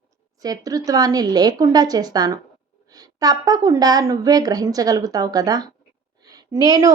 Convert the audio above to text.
శత్రుత్వాన్ని లేకుండా చేస్తాను. తప్పకుండా నువ్వే గ్రహించగలుగుతావు కదా. నేను.